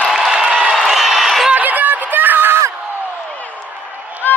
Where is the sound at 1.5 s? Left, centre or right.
Right.